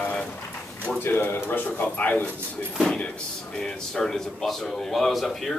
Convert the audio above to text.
Worked at a restaurant called Islands in Phoenix and started as a busser. So while I was up here,